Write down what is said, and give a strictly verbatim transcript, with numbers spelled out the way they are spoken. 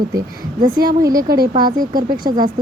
होते. जसे या महिलेकडे पाच एकरपेक्षा जास्त.